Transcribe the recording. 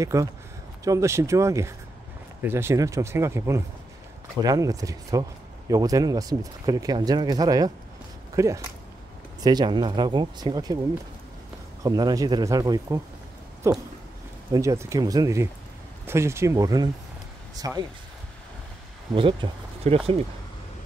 그러니까 좀 더 신중하게 내 자신을 좀 생각해보는, 고려하는 것들이 더 요구되는 것 같습니다. 그렇게 안전하게 살아야 그래야 되지 않나라고 생각해 봅니다. 험난한 시대를 살고 있고 또 언제 어떻게 무슨 일이 터질지 모르는 상황입니다. 무섭죠. 두렵습니다.